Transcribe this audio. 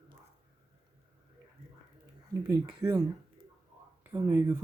นี่เป็นเครื่อง ข้างในคือ